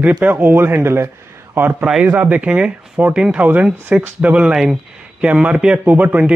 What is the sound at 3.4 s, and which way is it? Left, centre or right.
Speech, right.